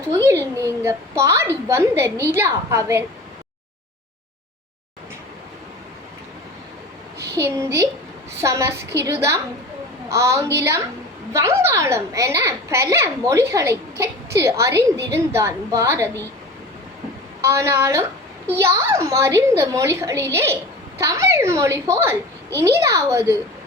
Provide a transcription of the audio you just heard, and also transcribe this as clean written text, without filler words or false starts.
துயில் நீங்க பாடி வந்த நிலா அவன். ஹிந்தி, சமஸ்கிருதம், ஆங்கிலம், வங்காளம் என பல மொழிகளை கற்று அறிந்திருந்தான் பாரதி. ஆனாலும் யாம் அறிந்த மொழிகளிலே தமிழ் மொழி போல் இனிதாவது.